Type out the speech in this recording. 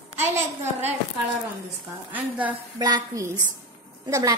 I like the red color on this car and the black wheels. The black.